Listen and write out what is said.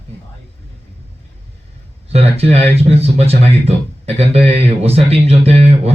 Sir, actually ಆ experience ತುಂಬಾ ಚೆನ್ನಾಗಿತ್ತು. ಯಾಕಂದ್ರೆ ಹೊಸ ಟೀಮ್ ಜೊತೆ.